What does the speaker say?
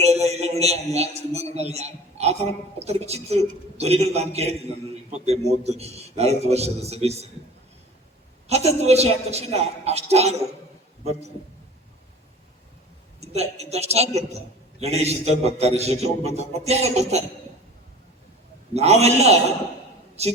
ಇಲ್ಲ ಬಿಡೆ, ಯಾರು ಸಿನಿಮಾ ನೋಡಲ್ಲ ಯಾರು, ಆ ಥರ ಒಂಥರ ವಿಚಿತ್ರ ಧ್ವನಿಗಳು ನಾನು ಕೇಳಿದ್ದೀನಿ. ನಾನು 25, 30, 40 ವರ್ಷದ ಸರ್ವಿಸ್. 10 ವರ್ಷ ಆದ ತಕ್ಷಣ ಆ ಸ್ಟಾರ್ ಬರ್ತಾರೆ. ಇಂಥ ಇಂಥ ಸ್ಟಾರ್ ಬರ್ತಾರೆ, ಗಣೇಶ್ ಇದ್ದಾಗ ಬರ್ತಾರೆ, ಶೇಖರ್ ಬರ್ತಾರೆ, ಮತ್ತೆ ಯಾರು ಬರ್ತಾರೆ. ನಾವೆಲ್ಲ.